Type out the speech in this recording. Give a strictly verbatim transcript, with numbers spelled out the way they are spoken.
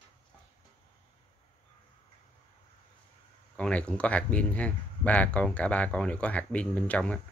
Con này cũng có hạt pin ha, ba con, cả ba con đều có hạt pin bên trong á.